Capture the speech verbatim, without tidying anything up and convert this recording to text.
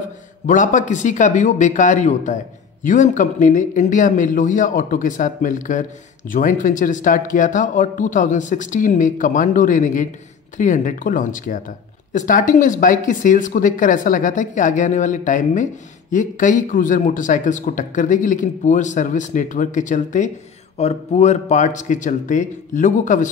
बुढ़ापा किसी का भी हो, बेकार ही होता है। यूएम कंपनी ने इंडिया में लोहिया ऑटो के साथ मिलकर joint venture start किया था और दो हज़ार सोलह में कमांडो रेनेगेड तीन सौ को लॉन्च किया था। स्टार्टिंग में इस बाइक की सेल्स को देखकर ऐसा लगा था कि आगे आने वाले टाइम में ये कई क्रूजर मोटरसाइकिल्स को टक्कर देगी, लेकिन poor service network के चलते और पुअर पार्ट्स के चलते लोगों का।